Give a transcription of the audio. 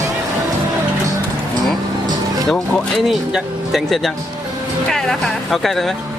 เดี๋ยวผมขอไอ้นี่ยังแต่งเสร็จยัง ใกล้แล้วค่ะ เอาใกล้เลยไหม